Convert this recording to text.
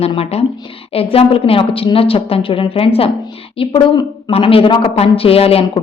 అనమాట. ఎగ్జాంపుల్కి నేను ఒక చిన్న చెప్తాను చూడండి ఫ్రెండ్స్. ఇప్పుడు మనం ఏదైనా ఒక పని చేయాలి అనుకుంటున్నాం.